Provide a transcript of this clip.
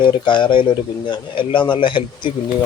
ഒരു കയറയിലൊരു കുഞ്ഞാണ്. എല്ലാം നല്ല ഹെൽത്തി കുഞ്ഞുങ്ങളാണ്.